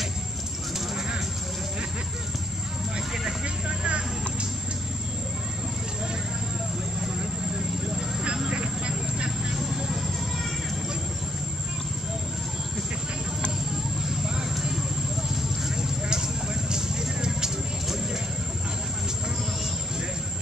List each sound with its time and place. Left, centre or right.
3.6 s vehicle: right
8.5 s vehicle: right
14.2 s vehicle: right
15.7 s vehicle: right